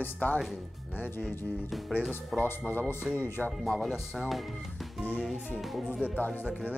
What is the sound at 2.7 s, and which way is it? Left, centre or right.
Speech, left.